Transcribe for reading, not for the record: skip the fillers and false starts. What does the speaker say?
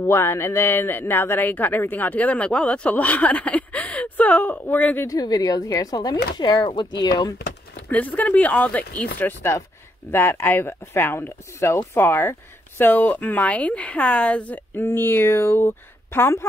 One. And then now that I got everything all together, I'm like, wow, that's a lot. So we're gonna do two videos here. So let me share with you. This is gonna be all the Easter stuff that I've found so far. So mine has new pom-poms.